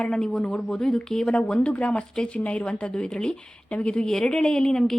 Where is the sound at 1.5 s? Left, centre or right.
Left.